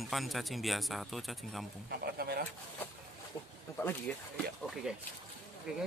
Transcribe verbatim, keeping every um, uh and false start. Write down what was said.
Umpan cacing biasa atau cacing kampung. Nampak kamera? Oh, nampak lagi ya? Iya. Oke guys. Oke guys.